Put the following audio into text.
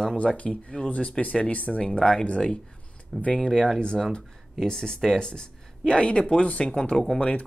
Aqui. E os especialistas em drives aí vêm realizando esses testes. E aí depois você encontrou o componente.